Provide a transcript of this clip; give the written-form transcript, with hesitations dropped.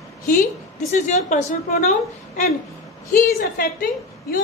He, this is your personal pronoun, and he is affecting your